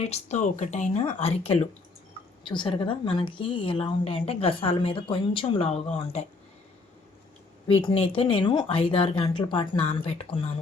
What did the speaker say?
మిల్లెట్స్తో ఒకటైన అరికెలు చూసారు కదా, మనకి ఎలా ఉంటాయంటే గసాల మీద కొంచెం లావుగా ఉంటాయి. వీటిని అయితే నేను 5-6 గంటల పాటు నానబెట్టుకున్నాను.